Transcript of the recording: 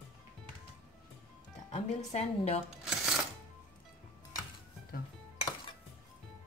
Kita ambil sendok. Tuh.